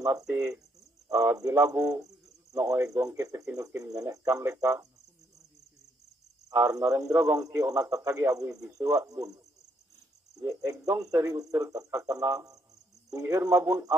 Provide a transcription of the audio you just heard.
ᱚᱱᱟᱛᱮ ᱫᱮᱞᱟᱵᱚ ᱱᱚᱜᱼᱚᱭ ᱜᱚᱢᱠᱮ ᱛᱟᱹᱠᱤᱱ ᱦᱚᱸᱠᱤᱱ ᱢᱮᱱᱮᱫ ᱠᱟᱱ ᱞᱮᱠᱟ, ᱟᱨ ᱱᱚᱨᱮᱱᱫᱨᱚ ᱜᱚᱢᱠᱮ ᱚᱱᱟ ᱠᱟᱛᱷᱟ ᱜᱮ ᱟᱵᱚᱭ ᱫᱤᱥᱟᱹᱣᱟᱫ ᱵᱚᱱ ᱡᱮ ᱮᱠᱫᱚᱢ ᱥᱟᱹᱨᱤ ᱩᱛᱟᱹᱨ ᱠᱟᱛᱷᱟ ᱠᱟᱱᱟ᱾ ᱩᱭᱦᱟᱹᱨ ᱢᱟᱵᱚᱱ᱾